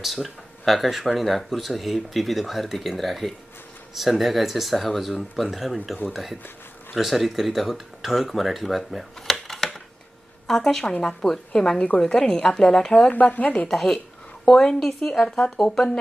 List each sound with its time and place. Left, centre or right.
0.0 s speech: centre
9.3 s a sound: centre
10.4 s speech: centre
13.1 s speech: left
13.7 s speech: centre